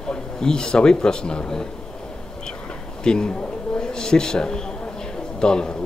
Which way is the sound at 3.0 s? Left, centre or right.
Centre.